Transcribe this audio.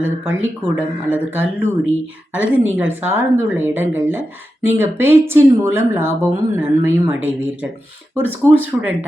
அல்லது பள்ளிக்கூடம் அல்லது கல்லூரி அல்லது நீங்கள் சார்ந்துள்ள இடங்களில் நீங்கள் பேச்சின் மூலம் லாபமும் நன்மையும் அடைவீர்கள். ஒரு ஸ்கூல் ஸ்டூடெண்ட்.